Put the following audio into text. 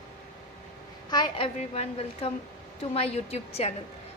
Hi everyone, welcome to my YouTube channel.